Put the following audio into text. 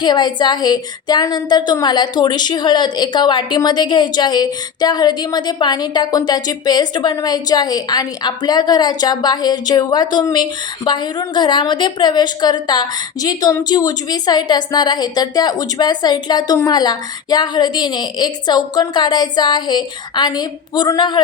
ठेवायचं आहे. त्यानंतर तुम्हाला थोडीशी हळद एका वाटीमध्ये घ्यायची आहे. त्या हळदीमध्ये पाणी टाकून त्याची पेस्ट बनवायची आहे आणि आपल्या घराच्या बाहेर जेव्हा तुम्ही बाहेरून घरामध्ये प्रवेश करता, जी तुमची उजवी साईड असणार आहे, तर त्या उजव्या साईडला तुम्हाला या हळदीने एक चौकोन काढायचा आहे आणि पूर्ण.